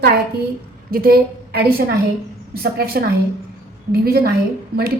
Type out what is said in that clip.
काय की जिथे ॲडिशन आहे, सबट्रॅक्शन आहे, डिव्हिजन आहे, मल्टी.